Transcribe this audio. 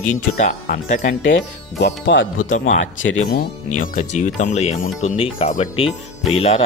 తొలగించుట అంతకంటే గొప్ప అద్భుతము, ఆశ్చర్యము నీ యొక్క జీవితంలో ఏముంటుంది? కాబట్టి ప్రియులారా,